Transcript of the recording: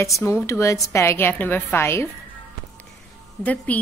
Let's move towards paragraph number 5. The